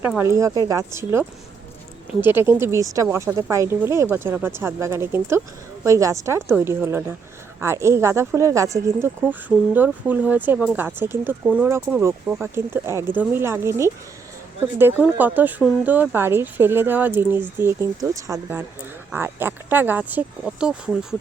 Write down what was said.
একটা হলিহকের গাছ ছিল, যেটা কিন্তু বীজটা বসাতে পারিনি বলে এবছর আমার ছাদ বাগানে কিন্তু ওই গাছটা আর তৈরি হলো না। আর এই গাঁদা ফুলের গাছে কিন্তু খুব সুন্দর ফুল হয়েছে এবং গাছে কিন্তু কোনো রকম রোগ পোকা কিন্তু একদমই লাগেনি। তো দেখুন কত সুন্দর বাড়ির ফেলে দেওয়া জিনিস দিয়ে কিন্তু ছাদ বাগান, আর একটা গাছে কত ফুল।